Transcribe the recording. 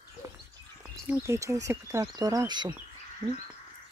Uite, aici este cu tractorașul. Nu?